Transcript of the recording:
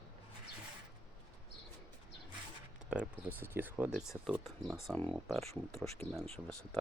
Тепер по висоті сходиться тут на самому першому трошки менша висота.